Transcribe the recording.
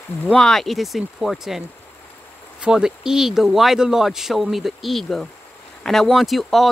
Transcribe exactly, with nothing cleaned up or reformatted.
Why it is important for the eagle, why the Lord showed me the eagle. And I want you all.